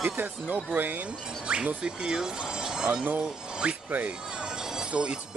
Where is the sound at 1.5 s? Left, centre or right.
Centre.